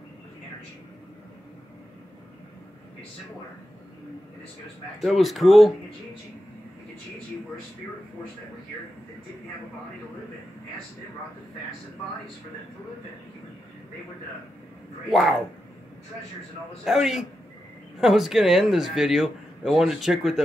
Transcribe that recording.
With energy. Okay, similar, and this goes back That was cool. The Igigi. The Igigi were a spirit force that were here that didn't have a body to live in. Asked Nimrod to fashion bodies for them to live in. They would Wow. treasures and all this Howdy. I was going to end this video. I wanted to check with the